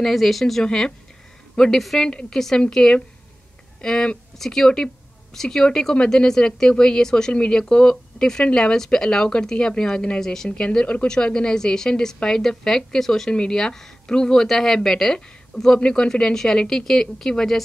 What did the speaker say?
Organisation जो हैं वो डिफरेंट किस्म के सिक्योरिटी को मद्देनज़र रखते हुए ये सोशल मीडिया को डिफरेंट लेवल्स पे अलाउ करती है अपनी ऑर्गेनाइजेशन के अंदर। और कुछ organisation despite the fact कि social media prove होता है बेटर, वो अपनी कॉन्फिडेंशियलिटी की वजह।